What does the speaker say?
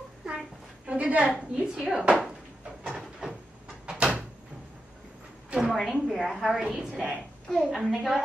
Have a good day. You too. Good morning, Vera. How are you today? Good. I'm going to go